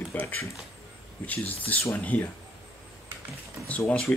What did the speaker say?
The battery, which is this one here. So once we